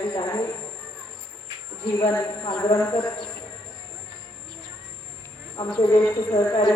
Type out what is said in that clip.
आहे जीवन मांजरमकर, आमचे ज्येष्ठ सहकारी.